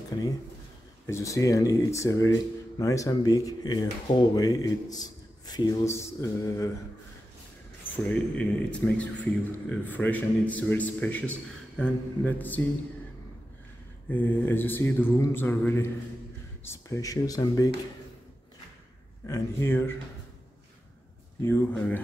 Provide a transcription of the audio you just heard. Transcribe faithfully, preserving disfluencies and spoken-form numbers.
Balcony, as you see, and it's a very nice and big uh, hallway. It feels uh, fresh, it makes you feel uh, fresh, and it's very spacious. And let's see, uh, as you see, the rooms are very spacious and big. And here you have a